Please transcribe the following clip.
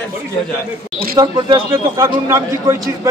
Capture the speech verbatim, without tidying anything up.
किया जाए। उत्तर प्रदेश में तो कानून नाम की कोई चीज।